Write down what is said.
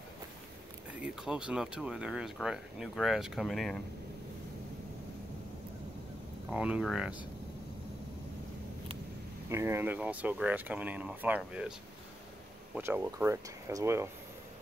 If you get close enough to it, there is new grass coming in. All new grass. And there's also grass coming in my flower beds, which I will correct as well.